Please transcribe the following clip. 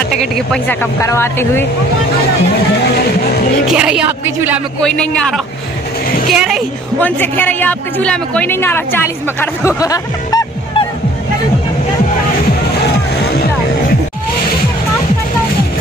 Ticket के पैसा कम करवाते हुए कह रही आपके झूला में कोई नहीं आ रहा, कह रही उनसे, कह रही आपके झूला में कोई नहीं आ रहा, 40 में कर दो।